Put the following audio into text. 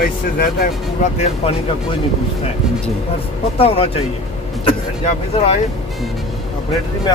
इससे ज़्यादा पूरा तेल पानी का कोई नहीं पूछता है। जी। पर पता होना चाहिए। जब इधर आए ऑपरेटरी में।